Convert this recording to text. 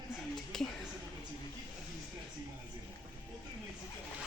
Такі.